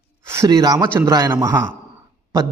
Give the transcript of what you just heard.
శ్రీరామచంద్రాయ నమః.